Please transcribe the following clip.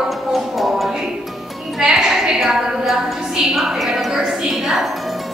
Com pole, inverte a pegada do braço de cima, pegada torcida.